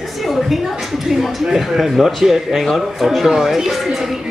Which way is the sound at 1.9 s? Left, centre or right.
Centre.